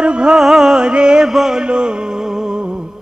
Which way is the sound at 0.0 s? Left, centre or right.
Right.